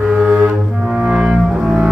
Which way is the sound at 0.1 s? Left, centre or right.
Centre.